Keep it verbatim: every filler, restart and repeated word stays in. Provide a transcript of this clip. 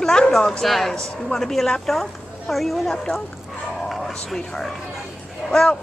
Lapdog size. You want to be a lapdog? Are you a lapdog? Oh, sweetheart. Well,